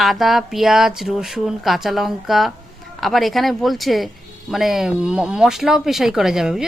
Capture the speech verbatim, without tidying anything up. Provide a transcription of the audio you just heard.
আদা, পেঁয়াজ, রসুন, কাঁচা লঙ্কা, আবার এখানে বলছে মানে মশলাও পেশাই করা যাবে, বুঝলে।